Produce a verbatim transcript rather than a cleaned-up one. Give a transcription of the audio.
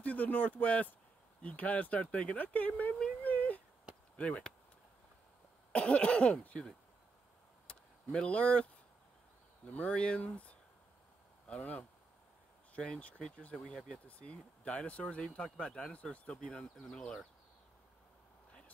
To the Northwest, you kind of start thinking, okay, maybe, maybe. But anyway, excuse me. Middle Earth, Lemurians, I don't know. Strange creatures that we have yet to see. Dinosaurs, they even talked about dinosaurs still being on, in the Middle Earth.